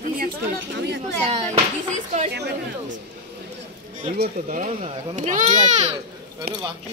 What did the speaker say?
This is called বলবো তো, দাঁড়াও না, এখনো বাকি আছে, এখনো বাকি।